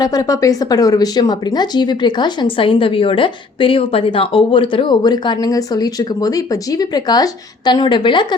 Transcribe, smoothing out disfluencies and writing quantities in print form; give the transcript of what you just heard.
பரபரப்பாக பேசப்படுற ஒரு விஷயம் அப்படின்னா ஜிவி பிரகாஷ் அண்ட் சைந்தவியோட பிரிவு பற்றி தான். ஒவ்வொருத்தரும் ஒவ்வொரு காரணங்கள் சொல்லிட்டு இருக்கும்போது இப்போ ஜிவி பிரகாஷ் தன்னோட விளக்கத்தை